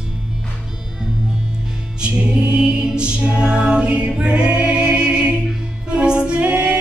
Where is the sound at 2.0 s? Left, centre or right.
Right.